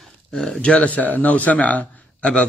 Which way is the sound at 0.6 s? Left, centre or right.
Left.